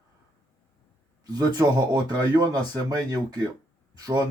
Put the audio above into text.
З цього от району Семенівки, що.